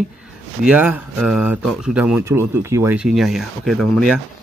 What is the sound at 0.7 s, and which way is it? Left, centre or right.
Speech, right.